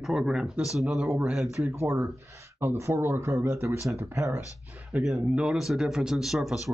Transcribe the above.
Program. This is another overhead three-quarter of the four-rotor Corvette that we sent to Paris. Again, notice the difference in surface work.